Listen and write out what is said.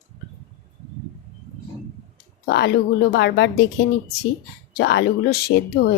তো আলুগুলো বারবার দেখে নিচ্ছি যে আলুগুলো সেদ্ধ হয়ে।